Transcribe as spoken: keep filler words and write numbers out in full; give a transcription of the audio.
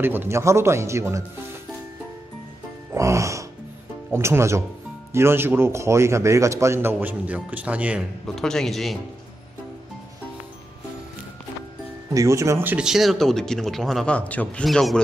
털이거든요. 하루도 아니지 이거는. 와, 엄청나죠? 이런 식으로 거의 그냥 매일같이 빠진다고 보시면 돼요. 그치 다니엘, 너 털쟁이지? 근데 요즘에 확실히 친해졌다고 느끼는 것 중 하나가, 제가 무슨 작업을